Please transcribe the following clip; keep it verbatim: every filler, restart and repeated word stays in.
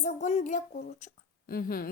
Загон для курочок. Угу.